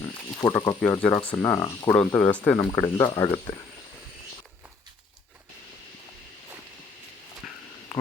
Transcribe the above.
Photo copy R ಜೆರಾಕ್ಸನ್ನು ಕೊಡುವಂಥ ವ್ಯವಸ್ಥೆ ನಮ್ಮ ಕಡೆಯಿಂದ ಆಗುತ್ತೆ.